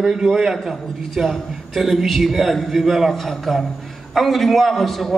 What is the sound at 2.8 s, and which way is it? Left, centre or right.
Speech, centre.